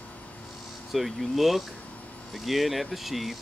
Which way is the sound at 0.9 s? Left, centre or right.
Centre.